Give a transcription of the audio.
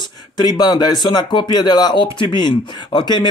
Tribanda, es una copia de la OptiBeam. Ok, me